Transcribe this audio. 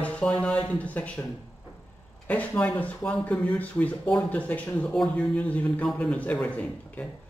Finite intersection. F minus 1 commutes with all intersections, all unions, even complements, everything, okay?